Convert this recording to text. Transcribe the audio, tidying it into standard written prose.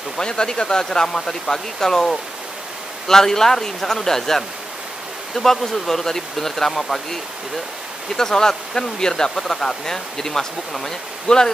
Rupanya tadi kata ceramah tadi pagi kalau lari-lari misalkan udah azan itu bagus tuh, baru tadi dengar ceramah pagi gitu. Kita sholat kan biar dapat rakaatnya jadi masbuk namanya. Gue lari.